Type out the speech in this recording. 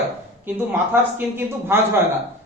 কিন্তু মাথার স্কিন কিন্তু ভাঁজ হয় না।